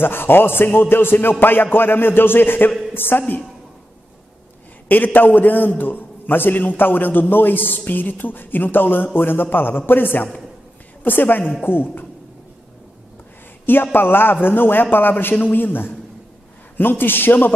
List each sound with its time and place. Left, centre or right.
0.0 s a man's voice: left
4.8 s a man's voice: left
13.9 s a man's voice: left